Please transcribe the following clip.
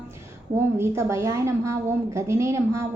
ఓం వీతభయాయ నమః. ఓం గదినే నమః.